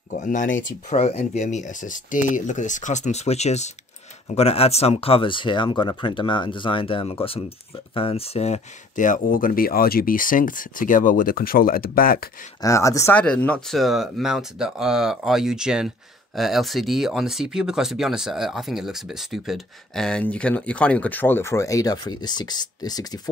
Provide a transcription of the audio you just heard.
Got a 980 Pro NVMe SSD. Look at this custom switches. I'm going to add some covers here. I'm going to print them out and design them. I've got some fans here. They are all going to be RGB synced together with the controller at the back. I decided not to mount the RUGen LCD on the CPU because, to be honest, I think it looks a bit stupid, and you can't even control it for AIDA 64.